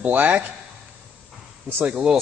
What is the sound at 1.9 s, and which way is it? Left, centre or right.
Speech, right.